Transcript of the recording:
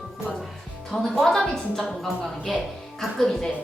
맞아. 저는 과잠이 진짜 공감 가는 게 가끔 이제.